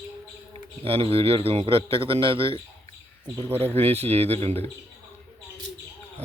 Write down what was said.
ഞാൻ വീഡിയോ എടുക്കുന്നത്. മൂപ്പര് ഒറ്റയ്ക്ക് തന്നെ അത് മൂപ്പര് കുറേ ഫിനിഷ് ചെയ്തിട്ടുണ്ട്.